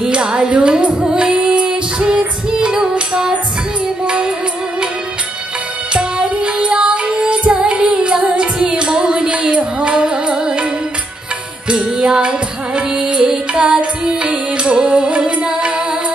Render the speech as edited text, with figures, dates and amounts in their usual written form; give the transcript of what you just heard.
আলো হয়ে এসেছিল কাছে মোর, তারি জালে আজি মনে হয় এই আধারে কাকে মোনা।